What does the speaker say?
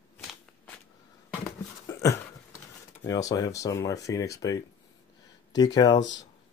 They also have some our Phoenix bait decals.